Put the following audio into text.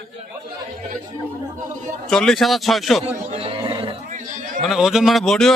40,600, মানে ওজন মানে বডিও।